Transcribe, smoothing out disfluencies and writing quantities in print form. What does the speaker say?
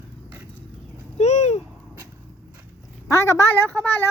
มากลับบ้านแล้วเข้าบ้านแล้ว